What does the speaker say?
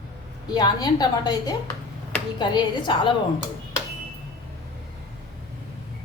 ఈ ఆనియన్ టమాటా అయితే ఈ కర్రీ అయితే చాలా బాగుంటుంది.